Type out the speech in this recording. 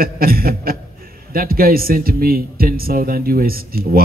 That guy sent me 10,000 USD.